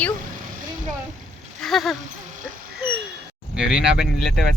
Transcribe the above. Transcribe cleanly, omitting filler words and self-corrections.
Reenaben લેતે.